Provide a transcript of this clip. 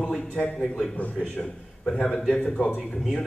Technically proficient, but have a difficulty communicating.